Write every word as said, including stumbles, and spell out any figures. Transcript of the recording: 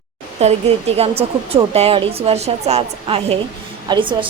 तर ग्रितिक आमचा खूप छोटा आहे, अडीच वर्षाचाच आहे, अडीच वर्ष.